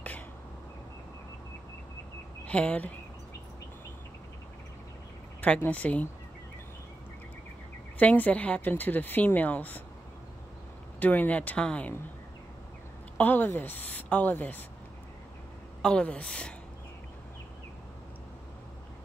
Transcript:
Head, pregnancy, things that happened to the females during that time. All of this, all of this, all of this.